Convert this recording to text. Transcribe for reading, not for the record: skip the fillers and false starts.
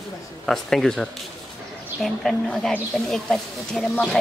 Has, thank you sir. बिहान अगाडि पनि एक बजी उठेर मकै।